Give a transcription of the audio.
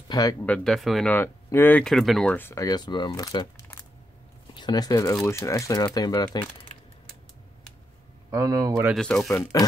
Pack, but definitely not. Yeah, it could have been worse, I guess is what I'm gonna say. So next we have Evolution. Actually, not thinking about it, I think. I don't know what I just opened.